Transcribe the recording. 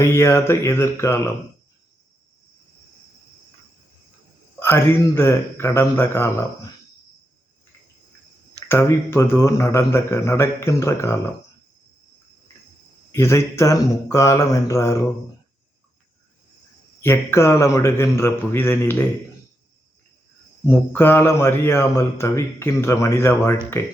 அறியாத எதிர்காலம், அறிந்த கடந்த காலம், தவிப்பதோ நடக்கின்ற காலம். இதைத்தான் முக்காலம் என்றாரோ? எக்காளமிடுகின்ற புவிதனிலே முக்காலம் அறியாமல் தவிக்கின்ற மனித வாழ்க்கை.